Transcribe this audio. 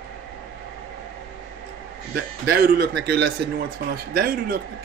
De örülök neki, hogy lesz egy 80-as. De örülök neki.